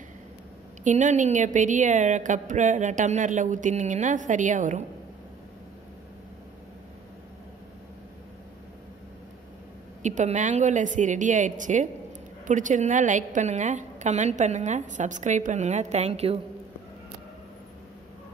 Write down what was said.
இன்னும் நீங்கள் பெரிய கப் டம்ளரில் ஊற்றினீங்கன்னா சரியாக வரும். இப்போ மேங்கோ லஸ்ஸி ரெடி ஆயிடுச்சு. பிடிச்சிருந்தா லைக் பண்ணுங்கள், கமெண்ட் பண்ணுங்கள், சப்ஸ்கிரைப் பண்ணுங்கள். Thank you.